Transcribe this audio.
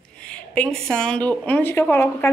Pensando onde que eu coloco cada